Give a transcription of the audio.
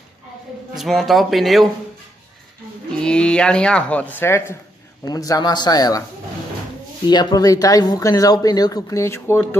Desmontar o pneu e alinhar a roda, certo? Vamos desamassar ela. E aproveitar e vulcanizar o pneu que o cliente cortou.